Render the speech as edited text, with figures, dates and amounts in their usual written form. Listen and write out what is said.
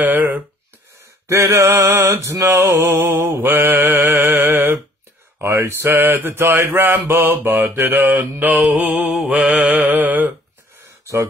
Didn't know where. I said that I'd ramble, but didn't know where. So.